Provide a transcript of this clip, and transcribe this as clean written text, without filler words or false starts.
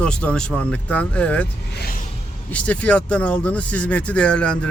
Dost danışmanlıktan, evet. İşte fiyattan aldığınız hizmeti değerlendirin.